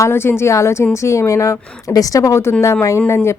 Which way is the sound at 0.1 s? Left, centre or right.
Left.